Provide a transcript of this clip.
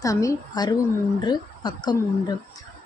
தமிழ் பருவம் 3, பக்கம் 1.